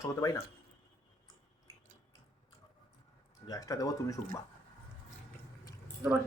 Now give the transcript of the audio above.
করতে পারি না। গ্যাসটা দেবো, তুমি শুকবা। তোমার।